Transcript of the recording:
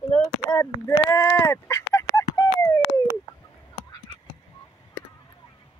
Look at that.